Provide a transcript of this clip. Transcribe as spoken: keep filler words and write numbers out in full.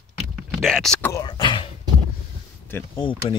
Dad's car. Then open.